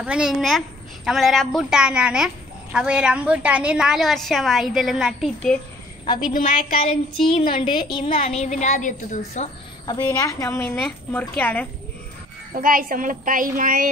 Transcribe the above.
അപ്പം ഇന്ന് നമ്മൾ റംബുട്ടാനാണ്. അപ്പോൾ ഈ റംബുട്ടാന് 4 വർഷമായി ഇതെല്ലാം നട്ടിട്ട്. അപ്പോൾ ഇത് മഴക്കാലം ചീയുന്നുണ്ട്. ഇന്നാണ് ഇതിന്റെ ആദ്യത്തെ ദിവസം. അപ്പോൾ ഇതിനെ നമ്മ ഇന്ന് മുറിക്കുകയാണ്. അപ്പോൾ ഗായ്സ്, നമ്മൾ തൈ മഴ.